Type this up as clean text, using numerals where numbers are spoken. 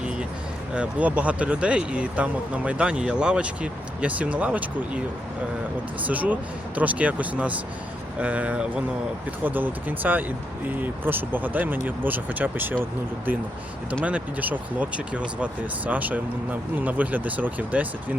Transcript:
І було багато людей, і там от на Майдані є лавочки. Я сів на лавочку і от сижу, трошки якось у нас воно підходило до кінця, і прошу Бога, дай мені, Боже, хоча б ще одну людину. І до мене підійшов хлопчик, його звати Саша, йому на вигляд десь років 10. Він